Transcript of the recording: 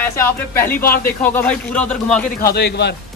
ऐसे आपने पहली बार देखा होगा भाई, पूरा उधर घुमा के दिखा दो एक बार।